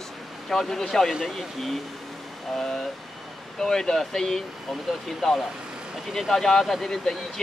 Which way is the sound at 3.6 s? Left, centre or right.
Centre.